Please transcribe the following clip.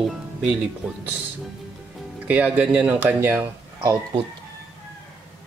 Millivolts. Kaya ganyan ang kanyang output.